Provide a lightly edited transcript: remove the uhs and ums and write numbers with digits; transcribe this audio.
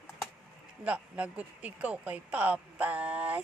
Lagot ikaw kay Papa.